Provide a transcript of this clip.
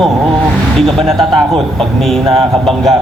O di ka ba natatakot pag may nakakabangga?